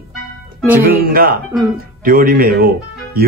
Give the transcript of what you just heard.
自分が料理名を言